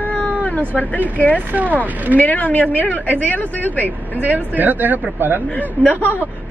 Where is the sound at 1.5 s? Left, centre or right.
Right.